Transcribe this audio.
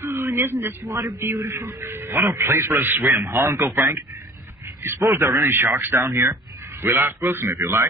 Oh, and isn't this water beautiful? What a place for a swim, huh, Uncle Frank? You suppose there are any sharks down here? We'll ask Wilson if you like.